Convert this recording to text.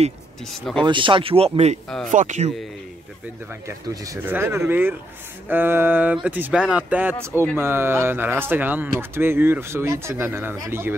Het is nog I will shut you up, mate. Fuck you. De bende van Cartouches er zijn er weer. Het is bijna tijd om naar huis te gaan. Nog 2 uur of zoiets. En dan vliegen we.